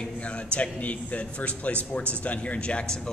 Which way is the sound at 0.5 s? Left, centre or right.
Left.